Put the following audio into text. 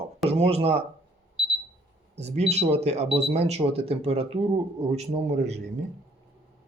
Також можна збільшувати або зменшувати температуру у ручному режимі.